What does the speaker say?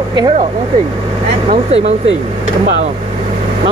Okey tak, Mang Husing? Mang Husing, Mang Husing. Kembang. Mang.